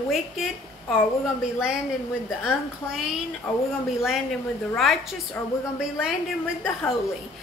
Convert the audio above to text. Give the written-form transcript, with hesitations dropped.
Wicked, or we're going to be landing with the unclean, or we're going to be landing with the righteous, or we're going to be landing with the holy.